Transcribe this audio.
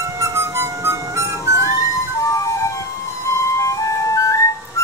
(no speech)